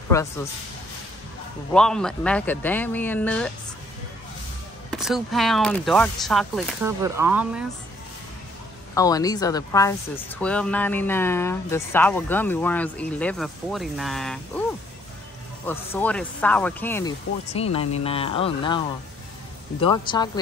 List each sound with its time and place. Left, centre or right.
0.1 s speech: centre
1.7 s speech: centre
4.9 s speech: centre
8.9 s speech: centre
15.6 s speech: centre
17.5 s speech: centre
19.8 s speech: centre